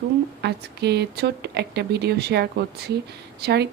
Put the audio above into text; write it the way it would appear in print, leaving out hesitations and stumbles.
আজকে ছোট্ট একটা ভিডিও শেয়ার করছি। শাড়ি।